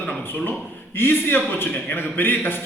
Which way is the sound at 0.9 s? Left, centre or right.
Left.